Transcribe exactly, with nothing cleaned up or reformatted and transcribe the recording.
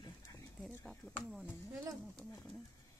धेरै पातलो पनि बनाइनँ, मोटो मोटो नै।